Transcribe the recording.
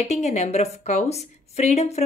Getting a number of cows, freedom from